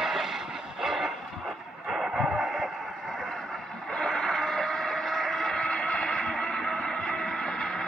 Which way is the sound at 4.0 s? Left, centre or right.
Centre.